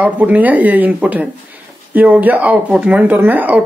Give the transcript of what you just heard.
Output नहीं है, ये इनपुट है। ये हो गया आउटपुट, मॉनिटर में।